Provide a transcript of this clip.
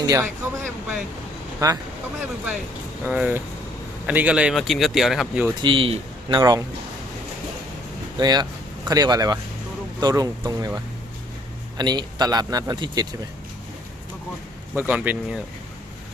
เดียว เขาไม่ให้มึงไป ฮะ เขาไม่ให้มึงไป เออ อันนี้ก็เลยมากินก๋วยเตี๋ยวนะครับ อยู่ที่นางรองตรงนี้เขาเรียกว่าอะไรวะโตรุ่งตรงไหนวะ อันนี้ตลาดนัดวันที่7ใช่ไหม เมื่อก่อน เมื่อก่อนเป็นอย่างเงี้ย